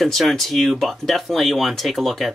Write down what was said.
Concern to you, but definitely you want to take a look at.